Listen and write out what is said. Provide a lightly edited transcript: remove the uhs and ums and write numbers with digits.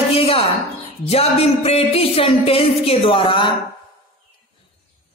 रखिएगा, जब imperative sentence के द्वारा।